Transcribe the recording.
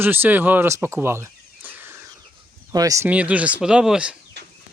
Вже все його розпакували. Ось мені дуже сподобалось.